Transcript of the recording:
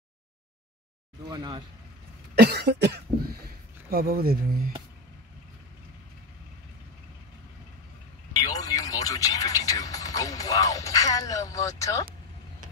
दो अनार। पापा को दे दूंगी। Your new Moto G52. Go wow. Hello, Moto.